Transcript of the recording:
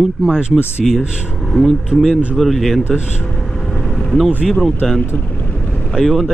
Muito mais macias, muito menos barulhentas, não vibram tanto. Eu andei